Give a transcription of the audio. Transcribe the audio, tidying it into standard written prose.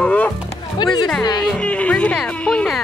Where's it at? Where's it at? Point at.